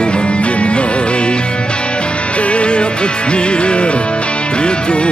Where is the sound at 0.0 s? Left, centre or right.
Left.